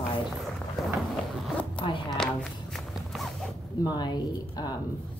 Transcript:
I have my